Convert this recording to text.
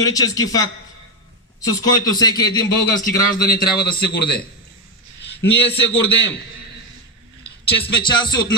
Исторически факт, с който всеки един български гражданин трябва да се гордее. Ние се гордеем, че сме част от